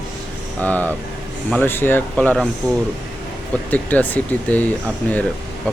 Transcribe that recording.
Malaysia Kuala Lumpur প্রত্যেকটা সিটিতেই আপনার।